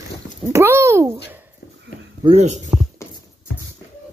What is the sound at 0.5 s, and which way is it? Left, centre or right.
Speech, centre.